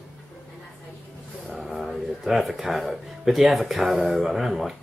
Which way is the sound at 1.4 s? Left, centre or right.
Centre.